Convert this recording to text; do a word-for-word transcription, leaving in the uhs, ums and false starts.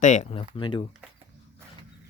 แตกนะไม่ดู